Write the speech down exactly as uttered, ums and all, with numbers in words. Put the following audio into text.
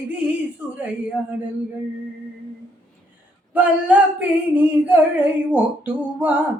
சுரையாடல்கள். வல்ல பிணிகளை ஓட்டுவான்.